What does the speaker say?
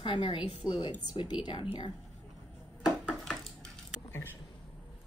Primary fluids would be down here. Action.